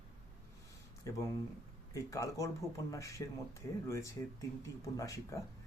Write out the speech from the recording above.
এবং এই কালগর্ভ উপন্যাসের মধ্যে রয়েছে তিনটি উপন্যাসিকা।